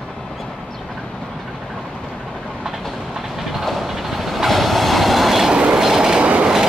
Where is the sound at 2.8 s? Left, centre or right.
Centre.